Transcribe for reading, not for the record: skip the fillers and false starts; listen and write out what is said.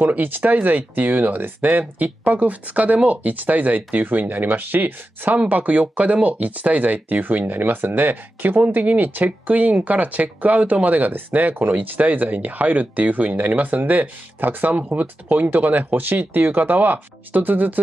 この1滞在っていうのはですね、1泊2日でも1滞在っていう風になりますし、3泊4日でも1滞在っていう風になりますんで、基本的にチェックインからチェックアウトまでがですね、この1滞在に入るっていう風になりますんで、たくさんポイントがね、欲しいっていう方は、一つずつ。